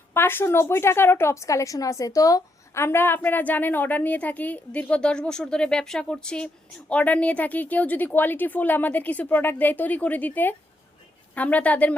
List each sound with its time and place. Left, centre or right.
0.1 s a woman's voice: left
2.7 s a woman's voice: left; by 11.9 s centre